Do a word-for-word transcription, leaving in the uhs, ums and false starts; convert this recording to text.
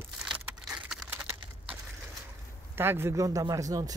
Tak wygląda marznący.